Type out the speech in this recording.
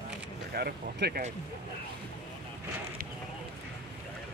Karo kotek kae.